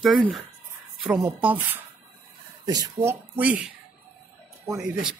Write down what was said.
Down from above this walkway onto this